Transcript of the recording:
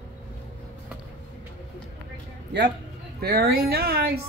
Yep, very nice.